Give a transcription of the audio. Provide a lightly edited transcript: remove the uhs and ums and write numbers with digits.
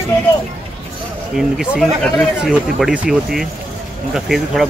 इनकी सींग अजीब सी होती, बड़ी सी होती है। इनका फेस भी थोड़ा।